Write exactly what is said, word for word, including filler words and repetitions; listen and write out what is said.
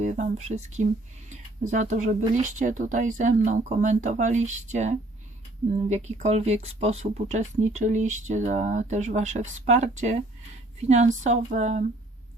Wam wszystkim za to, że byliście tutaj ze mną, komentowaliście, w jakikolwiek sposób uczestniczyliście, za też Wasze wsparcie finansowe.